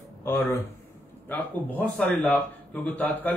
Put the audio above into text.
और आपको बहुत सारे लाभ, क्योंकि तात्कालिक।